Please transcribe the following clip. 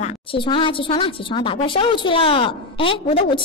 起床啦，起床啦，起床打怪兽去喽！哎，我的武器。